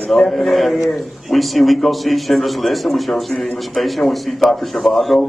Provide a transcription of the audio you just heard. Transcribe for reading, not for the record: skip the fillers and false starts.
You know, and we go see Schindler's List, and we go see The English Patient, we see Dr. Zhivago.